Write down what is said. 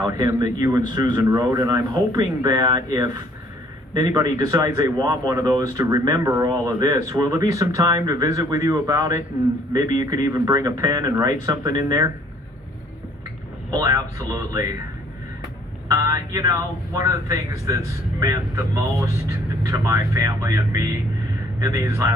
Him that you and Susan wrote, and I'm hoping that if anybody decides they want one of those to remember all of this, will there be some time to visit with you about it, and maybe you could even bring a pen and write something in there? Well, absolutely. You know, one of the things that's meant the most to my family and me in these last